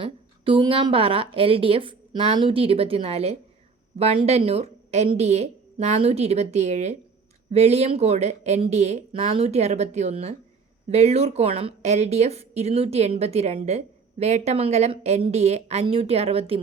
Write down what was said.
Thoongampara LDF 424, Vandannur NDA 427, Veliyankode NDA 461, Vellurkonam LDF 282, Vettamangalam NDA 563.